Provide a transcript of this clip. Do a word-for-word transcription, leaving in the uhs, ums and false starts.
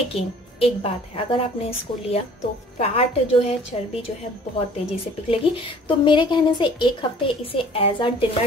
लेकिन एक बात है, अगर आपने इसको लिया तो फैट जो है, चर्बी जो है बहुत तेज़ी से पिघलेगी। तो मेरे कहने से एक हफ्ते इसे as a dinner.